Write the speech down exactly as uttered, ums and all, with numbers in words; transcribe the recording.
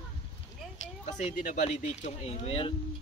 Kasi hindi na-validate yung email.